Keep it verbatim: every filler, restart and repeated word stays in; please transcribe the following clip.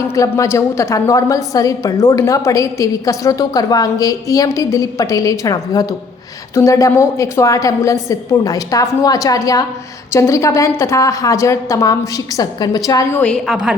ક્લબમાં જવું તથા નોર્મલ શરીર પર લોડ ન પડે તેવી કસરતો કરવા અંગે ઈએમટી દિલીપ પટેલે જણાવ્યું હતું. સુંદર ડેમો એકસો આઠ એમ્બ્યુલન્સ સિદ્ધપુરના સ્ટાફનું આચાર્ય ચંદ્રિકાબેન તથા હાજર તમામ શિક્ષક કર્મચારીઓએ આભાર.